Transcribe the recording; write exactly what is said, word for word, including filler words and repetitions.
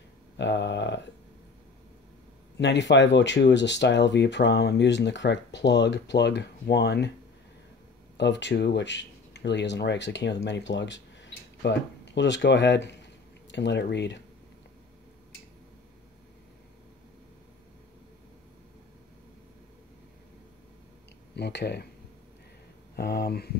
Uh, ninety-five oh two is a style V PROM. I'm using the correct plug, plug one of two, which really isn't right because it came with many plugs. But we'll just go ahead and let it read. Okay. Um,